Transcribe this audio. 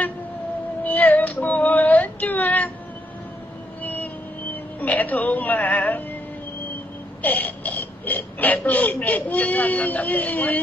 Mẹ buồn. Mẹ thương mà. Mẹ thương mẹ cho nên là mẹ mới.